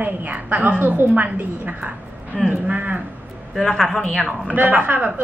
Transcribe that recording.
อย่างเงี้ย แต่ก็คือคุมมันดีนะคะ ดีมาก ด้วยราคาเท่านี้อะเนาะมัน ด้วย ก็แบบ ราคาแบบ